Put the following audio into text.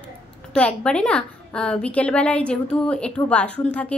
তো একবারে না বিকেলবেলায় যেহেতু একটু বাসন থাকে।